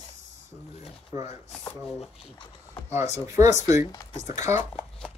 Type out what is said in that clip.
Right, so first thing is the cap.